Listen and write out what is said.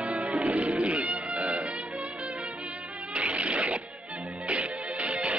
(no speech)